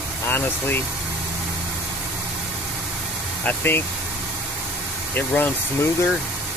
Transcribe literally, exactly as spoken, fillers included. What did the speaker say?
Honestly, I think it runs smoother.